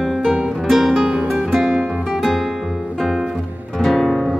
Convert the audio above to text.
(no speech)